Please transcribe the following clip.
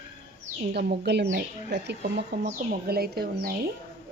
ఇంకా మొగ్గలు ఉన్నాయి, ప్రతి కొమ్మ కొమ్మకు మొగ్గలు అయితే ఉన్నాయి.